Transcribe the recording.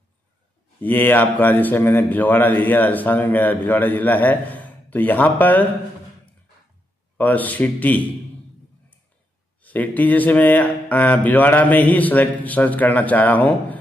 ये आपका जैसे मैंने भीलवाड़ा ले लिया, राजस्थान में मेरा भीलवाड़ा जिला है, तो यहाँ पर और सिटी जैसे मैं भीलवाड़ा में ही सर्च करना चाह रहा हूँ।